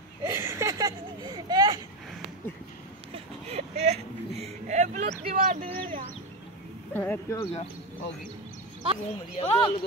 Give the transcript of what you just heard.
ए बलूती मार दे यार। क्या हो गया? होगी। घूम लिया गोल।